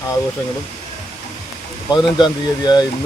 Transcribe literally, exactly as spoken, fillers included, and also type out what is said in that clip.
ആഘോഷങ്ങളും പതിനഞ്ചാം തീയതിയായ ഇന്ന്.